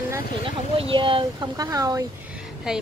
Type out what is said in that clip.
Thì nó không có dơ, không có hôi. Thì.